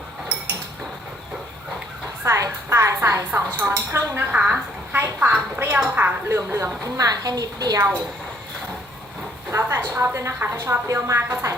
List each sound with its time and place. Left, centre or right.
2.2 s music: right
3.6 s a woman's voice: right
4.2 s a woman's voice: right
6.2 s speech: right
6.8 s a woman's voice: right
9.5 s speech: right